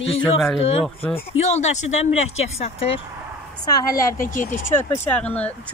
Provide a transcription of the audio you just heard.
Bir köməyim yoxdur. Yoldaşı da mürəkkəb satır. Sahələrdə gedir, körpə uşağını.